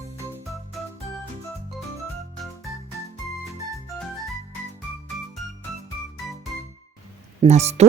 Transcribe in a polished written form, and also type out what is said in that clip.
Наступний.